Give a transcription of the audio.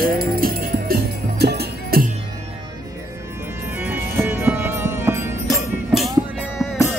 (no speech)